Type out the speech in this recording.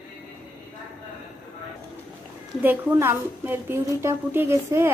দেখুন আমের পিউরিটা ফুটে গেছে।